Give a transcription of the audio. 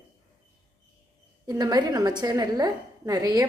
இந்த மாதிரி நம்ம சேனலில் நிறைய.